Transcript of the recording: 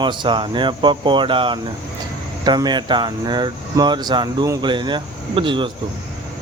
સમોસા ને પકોડા ને ટમેટા ને મરચાં ને ડુંગળી ને બધી જ વસ્તુ.